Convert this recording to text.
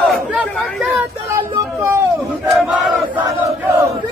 व्यापारी के दलालों को।